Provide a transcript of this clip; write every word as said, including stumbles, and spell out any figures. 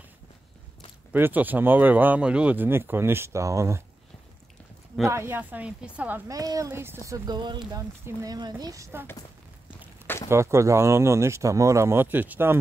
Pitao sam ove vamo ljudi, niko ništa, ono. Da, ja sam im pisala mail, isto su odgovorili da oni s tim nemaju ništa. Tako da ono ništa, moram otići tamo.